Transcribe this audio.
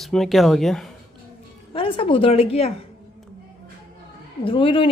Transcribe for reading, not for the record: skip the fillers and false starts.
इसमें क्या हो गया? अरे सब उधड़ गया, रुई रुई।